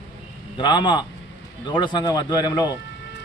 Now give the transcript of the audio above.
గ్రామ గౌడ సంఘం ఆధ్వర్యంలో.